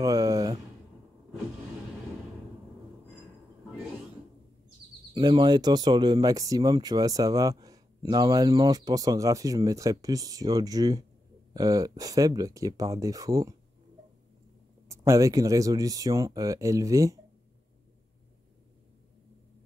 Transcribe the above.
Même en étant sur le maximum, tu vois, ça va. Normalement, je pense en graphisme, je me mettrais plus sur du faible, qui est par défaut, avec une résolution élevée.